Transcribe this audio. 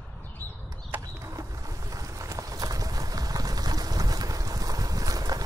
(no speech)